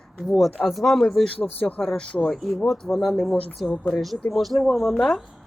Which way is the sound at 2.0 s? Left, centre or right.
Centre.